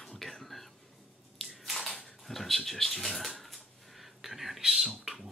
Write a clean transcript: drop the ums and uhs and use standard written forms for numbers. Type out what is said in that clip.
Again, I don't suggest you go near any salt water.